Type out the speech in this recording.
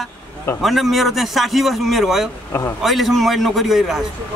भनेर मेरो चाहिँ 60 वर्ष उमेर भयो, अहिलेसम्म मैले नोकरी गरिरहेको छु।